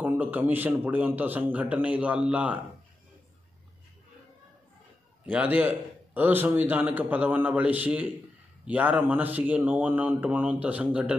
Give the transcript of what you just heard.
Commission ಪಡೆಯುವಂಥ ಸಂಘಟನೆ ಇದು ಅಲ್ಲ. ಯಾವುದೇ ಅಸಂವಿಧಾನಿಕ ಪದವನ್ನು ಬಳಸಿ ಯಾರ ಮನಸ್ಸಿಗೆ ನೋವನ್ನು ಉಂಟು ಮಾಡುವಂಥ ಸಂಘಟನೆ.